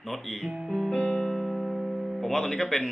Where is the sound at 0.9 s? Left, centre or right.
Left.